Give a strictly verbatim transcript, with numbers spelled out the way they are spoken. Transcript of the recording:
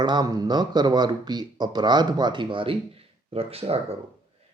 પ્રણામ ન કરવા રૂપી અપરાધમાંથી મારી રક્ષા કરો.